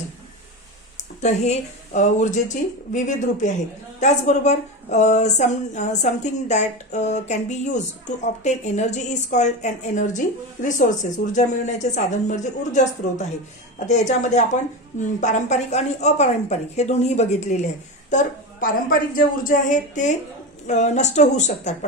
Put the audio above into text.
तर हे ऊर्जेची विविध रूपे आहेत. त्याचबरोबर something that can be used to obtain energy is called an energy resources. ऊर्जा मिळवण्याचे साधन म्हणजे ऊर्जा स्रोत आहे. आता याच्यामध्ये आपण पारंपरिक आणि अपारंपरिक हे दोन्ही बघितलेले आहे. तर पारंपरिक जे ऊर्जा आहे ते नष्ट होऊ शकतात.